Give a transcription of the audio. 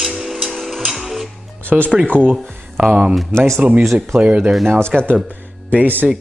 So it's pretty cool. Nice little music player there. Now it's got the basic